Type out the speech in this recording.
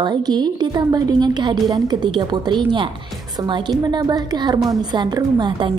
Lagi ditambah dengan kehadiran ketiga putrinya, semakin menambah keharmonisan rumah tangga.